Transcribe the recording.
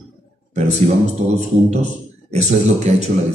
Pero si vamos todos juntos, eso es lo que ha hecho la diferencia.